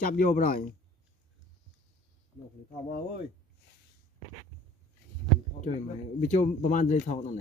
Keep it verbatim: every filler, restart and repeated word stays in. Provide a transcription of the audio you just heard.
ចាប់យកបណ្ដោយ យកថមកអើយ ជួយមកវាចូលប្រហែលលេថងហ្នឹង។